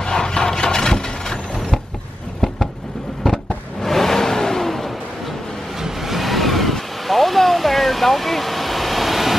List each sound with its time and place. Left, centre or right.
0.0 s a sound: centre
3.3 s vehicle: centre
5.8 s vehicle: centre